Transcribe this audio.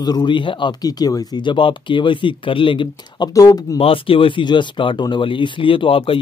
ज़रूरी है आपकी केवाईसी। जब आप केवाईसी कर लेंगे, अब तो मास केवाईसी जो है स्टार्ट होने वाली है, इसलिए तो आपका।